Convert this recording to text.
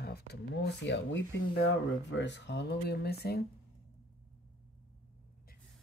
Have the most, yeah, Weepinbell, Reverse Holo we are missing.